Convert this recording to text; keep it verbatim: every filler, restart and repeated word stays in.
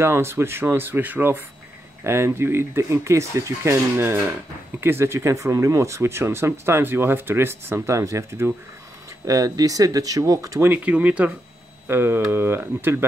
Down, switch on, switch off, and you, in case that you can, uh, in case that you can from remote switch on. Sometimes you have to rest, sometimes you have to do. Uh, they said that she walked twenty kilometer uh, until back.